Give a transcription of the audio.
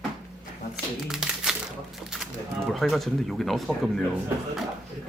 욕을 하기가 싫은데 욕이 나올 수밖에 없네요.